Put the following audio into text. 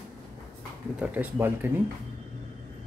with attached balcony.